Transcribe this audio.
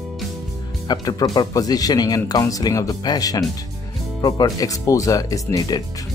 After proper positioning and counseling of the patient, proper exposure is needed.